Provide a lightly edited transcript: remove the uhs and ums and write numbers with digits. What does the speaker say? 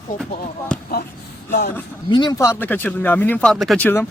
Hoppa. Lan minim farkla kaçırdım ya. Minim farkla kaçırdım.